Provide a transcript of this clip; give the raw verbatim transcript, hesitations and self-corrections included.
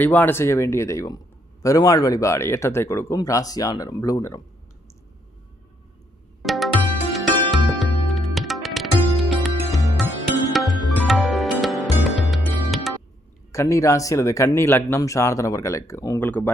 வழிபாடு செய்ய வேண்டிய தெய்வம் பெருமாள் வழிபாடு ஏற்றத்தை கொடுக்கும். ராசியா நிறம் ப்ளூ நிறம். கன்னி ராசி அல்லது கன்னி லக்னம் சார்ந்தவர்களுக்கு உங்களுக்கு.